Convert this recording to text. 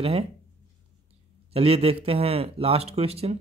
रहें। चलिए देखते हैं लास्ट क्वेश्चन।